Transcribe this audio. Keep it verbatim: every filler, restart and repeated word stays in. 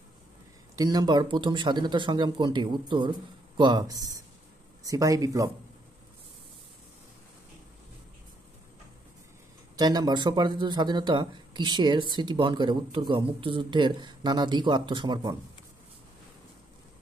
তিন নম্বর, প্রথম স্বাধীনতা সংগ্রাম কোনটি? উত্তর ক, সিপাহী বিপ্লব। চার নম্বর, স্বোপার্জিত স্বাধীনতা কিসের স্মৃতি বহন করে? উত্তর গ, মুক্তিযুদ্ধের নানা দিক ও আত্মসমর্পণ।